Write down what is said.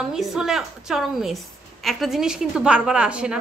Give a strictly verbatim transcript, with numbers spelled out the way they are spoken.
Miss হলে চরম miss, একটা জিনিস কিন্তু বারবার আসে না।